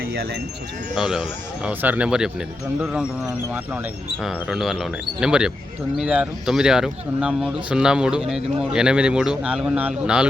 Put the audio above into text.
ఇవ్వాలి అని చూసుకుంటాం. అవులే అవులే. సార్, నెంబర్ చెప్పు నీది. రెండు రెండు రెండు మాటలు ఉన్నాయి. రెండు వన్లో ఉన్నాయి. నెంబర్ చెప్పు. 96. 96. 03. 03. 83. 83. 44. 4.